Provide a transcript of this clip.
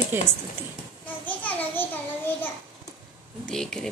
क्या स्तुति? देख रे।